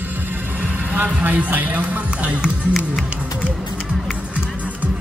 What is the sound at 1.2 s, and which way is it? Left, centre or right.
Speech, right.